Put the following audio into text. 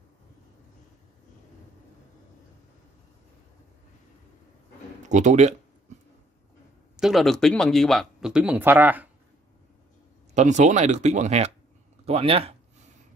Của tụ điện. Tức là được tính bằng gì các bạn? Được tính bằng farad. Tần số này được tính bằng hẹt các bạn nhé.